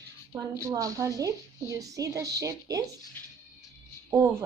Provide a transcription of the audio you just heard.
One guava leaf, you see the shape is oval.